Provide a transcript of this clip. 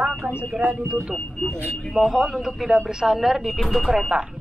Akan segera ditutup. Mohon untuk tidak bersandar di pintu kereta.